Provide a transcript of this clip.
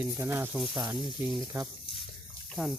ก็น่าสงสารจริงๆนะครับ ท่าน